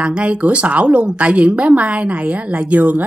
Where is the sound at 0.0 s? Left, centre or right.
Right.